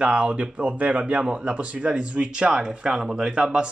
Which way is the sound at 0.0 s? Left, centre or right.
Right.